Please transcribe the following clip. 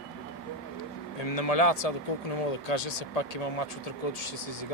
Намаляват сега, доколко не мога да кажа, все пак има мач утре, който ще се изиграе.